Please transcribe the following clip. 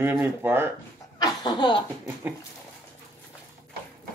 You hear me fart?